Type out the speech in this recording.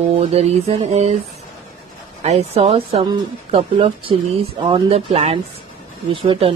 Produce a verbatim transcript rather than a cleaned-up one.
The reason is I saw some couple of chilies on the plants which were turning.